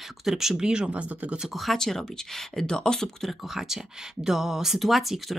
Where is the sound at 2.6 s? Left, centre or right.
Centre.